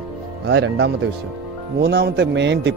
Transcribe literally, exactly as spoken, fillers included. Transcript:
അതാ രണ്ടാമത്തെ വിഷയം. മൂന്നാമത്തെ മെയിൻ ടിപ്പ്.